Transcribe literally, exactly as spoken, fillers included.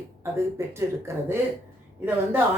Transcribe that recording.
அது பெற்றிருக்கிறது. இதை வந்து.